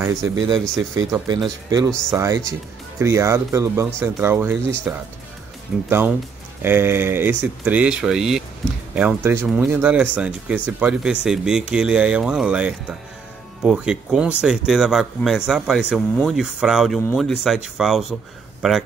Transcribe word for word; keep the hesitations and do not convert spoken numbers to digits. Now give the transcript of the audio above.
Receber deve ser feito apenas pelo site criado pelo Banco Central registrado. Então, é, esse trecho aí é um trecho muito interessante, porque você pode perceber que ele aí é um alerta, porque com certeza vai começar a aparecer um monte de fraude, um monte de site falso para